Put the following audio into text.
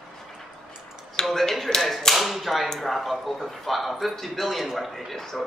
So the internet is one giant graph of over 50 billion web pages. So